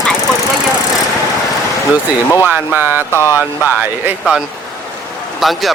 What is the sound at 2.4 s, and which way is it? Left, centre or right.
Speech, right.